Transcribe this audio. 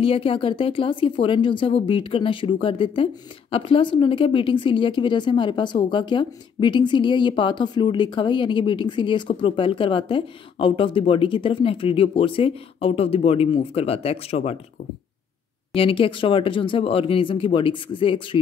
सीलिया क्या करता है क्लास, ये फौरन जो है वो बीट करना शुरू कर देते हैं। अब क्लास उन्होंने क्या, बीटिंग सीलिया की वजह से हमारे पास होगा क्या, बीटिंग सीलिया, ये path of fluid लिखा हुआ है, यानी कि बीटिंग सीलिया इसको प्रोपेल करवाता है out of the body की तरफ, नेफ्रिडियोपोर से out of the body move करवाता है एक्स्ट्रा वाटर को, यानी कि एक्स्ट्रा वाटर जो है ऑर्गेनिज्म की बॉडी से एक्सक्रीट।